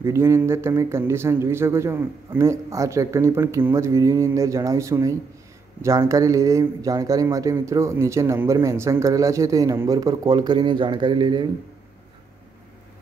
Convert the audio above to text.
વિડીયોની અંદર તમે કન્ડિશન જોઈ શકો છો. અમે આ ટ્રેક્ટરની પણ કિંમત વિડીયોની અંદર જણાવીશું નહીં, જાણકારી લઈ લેવી. જાણકારી માટે મિત્રો, નીચે નંબર મેન્શન કરેલા છે, તો એ નંબર પર કોલ કરીને જાણકારી લઈ લેવી.